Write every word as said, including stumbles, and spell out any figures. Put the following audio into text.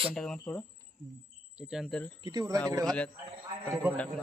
पण टाकणार थोडं. त्याच्यानंतर हा किती उरला तिकडे भात? उरलेला तांदूळ टाकणार.